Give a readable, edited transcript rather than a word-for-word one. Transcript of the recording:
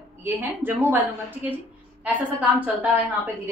ये है जम्मू वालों का, ठीक है जी। ऐसा ऐसा काम चलता है यहाँ पे धीरे।